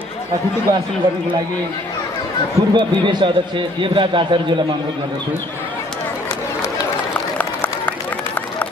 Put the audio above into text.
अतिथिको आसन गर्नुको लागि पूर्व विदेश अध्यक्ष देवराज आचार्यज्यूलाई म अनुरोध गर्दछु।